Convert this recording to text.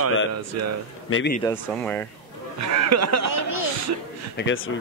But does, yeah. Maybe he does somewhere. Maybe. I guess we.